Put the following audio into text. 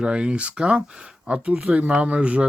Żeńska, a tutaj mamy, że